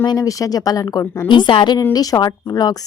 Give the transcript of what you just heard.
విషయం చెప్పాలనుకుంటున్నాను. ఈసారి నుండి షార్ట్ వ్లాగ్స్.